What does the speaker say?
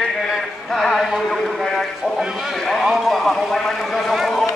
Op de.